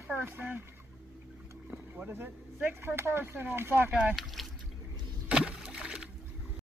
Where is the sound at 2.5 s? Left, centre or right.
Right.